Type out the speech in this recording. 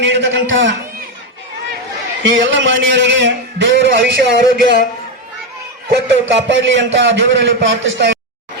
ನೀಡತಕ್ಕಂಥ ಈ ಎಲ್ಲ ಮಾನ್ಯರಿಗೆ ದೇವರು ಆಯುಷ್ಯ ಆರೋಗ್ಯ ಕೊಟ್ಟು ಕಾಪಾಡಲಿ ಅಂತ ದೇವರಲ್ಲಿ ಪ್ರಾರ್ಥಿಸ್ತಾ.